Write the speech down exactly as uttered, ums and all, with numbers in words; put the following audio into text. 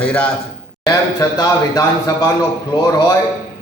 થઈ રહ્યા છે. તેમ છતાં વિધાનસભાનો ફ્લોર હોય.